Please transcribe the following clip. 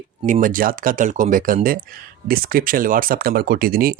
ನಿಮ್ಮ ಜಾತಕ ತಿಳ್ಕೊಬೇಕಂದ್ರೆ ಡಿಸ್ಕ್ರಿಪ್ಷನಲ್ಲಿ ವಾಟ್ಸಪ್ ನಂಬರ್ ಕೊಟ್ಟಿದ್ದೀನಿ.